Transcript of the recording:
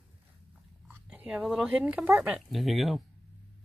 And you have a little hidden compartment. There you go.